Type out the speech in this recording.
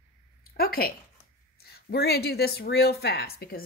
Okay, we're going to do this real fast because